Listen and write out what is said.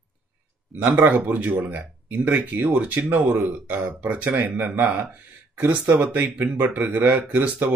நன்றாக புரிஞ்சு கொள்ளுங்க. இன்றைக்கு ஒரு சின்ன ஒரு பிரச்சனை என்னன்னா, கிறிஸ்தவத்தை பின்பற்றுகிற கிறிஸ்தவ